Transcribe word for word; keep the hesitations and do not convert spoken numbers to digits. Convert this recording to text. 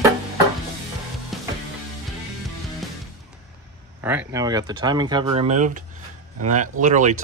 All right, now we got the timing cover removed, and that literally took